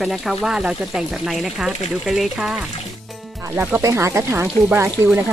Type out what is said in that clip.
กันนะคะว่าเราจะแต่งแบบไหนนะคะ ไปดูกันเลยค่ะ เราก็ไปหากระถางภูบราซิลนะคะ